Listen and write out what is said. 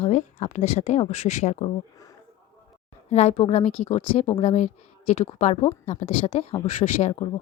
হবে আপনাদের সাথে অবশ্যই শেয়ার করব। রায় প্রোগ্রামে কী করছে, প্রোগ্রামের যেটুকু পারবো আপনাদের সাথে অবশ্যই শেয়ার করব।